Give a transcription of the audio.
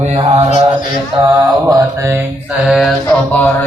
Viharati tāvatiṃsesu